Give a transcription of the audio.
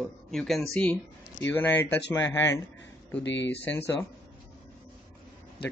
You can see even I touch my hand to the sensor, the